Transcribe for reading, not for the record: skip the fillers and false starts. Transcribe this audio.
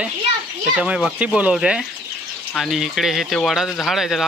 त्याच्यामुळे भक्ती बोलवते. आणि इकडे हे ते वडाचं झाड आहे, त्याला.